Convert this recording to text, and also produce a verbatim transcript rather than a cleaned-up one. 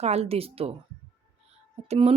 काल दिसतो. ते म्हणून.